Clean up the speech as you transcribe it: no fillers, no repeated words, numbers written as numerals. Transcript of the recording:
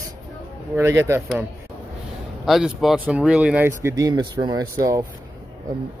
Where'd I get that from? I just bought some really nice Gadimas for myself. I'm